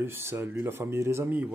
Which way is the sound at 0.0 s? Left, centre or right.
Centre.